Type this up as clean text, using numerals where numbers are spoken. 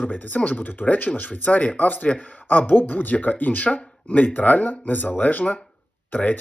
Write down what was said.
Зробити. Це може бути Туреччина, Швейцарія, Австрія або будь-яка інша нейтральна, незалежна третя.